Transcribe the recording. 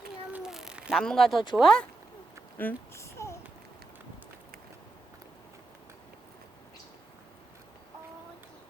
나무가 더 좋아? 응.